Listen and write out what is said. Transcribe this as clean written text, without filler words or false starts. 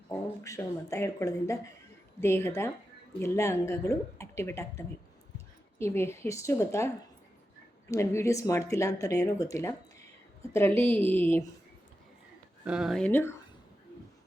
ಓಂ ಕ್ಷೌಮ್ ಅಂತ ಹೇಳ್ಕೊಳ್ಳೋದ್ರಿಂದ ದೇಹದ ಎಲ್ಲ ಅಂಗಗಳು ಆ್ಯಕ್ಟಿವೇಟ್ ಆಗ್ತವೆ. ಇವೆ ಎಷ್ಟು ಗೊತ್ತಾ, ನಾನು ವೀಡಿಯೋಸ್ ಮಾಡ್ತಿಲ್ಲ ಅಂತಲೇ ಏನೋ ಗೊತ್ತಿಲ್ಲ. ಅದರಲ್ಲಿ ಏನು.